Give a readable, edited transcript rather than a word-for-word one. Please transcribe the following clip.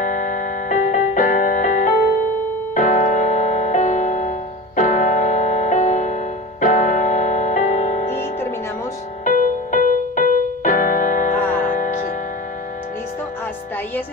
Y terminamos aquí. ¿Listo? Hasta ahí es.